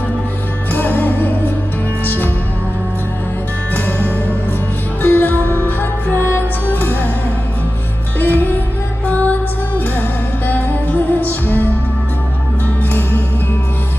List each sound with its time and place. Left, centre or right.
0.7 s music: left
5.0 s music: left
8.2 s music: left
10.4 s music: left
12.9 s music: left